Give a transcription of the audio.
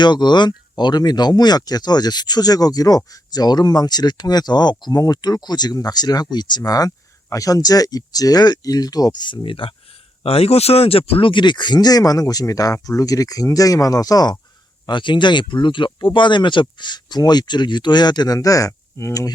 지역은 얼음이 너무 약해서 이제 수초 제거기로 이제 얼음 망치를 통해서 구멍을 뚫고 지금 낚시를 하고 있지만 현재 입질 1도 없습니다. 이곳은 이제 블루길이 굉장히 많은 곳입니다. 블루길이 굉장히 많아서 굉장히 블루길 뽑아내면서 붕어 입질을 유도해야 되는데.